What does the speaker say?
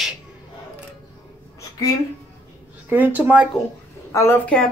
Scream. Scream to Michael. I love camping.